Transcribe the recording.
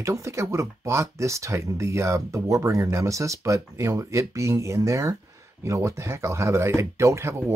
I don't think I would have bought this Titan, the Warbringer Nemesis, but you know, it being in there, you know, what the heck, I'll have it. I don't have a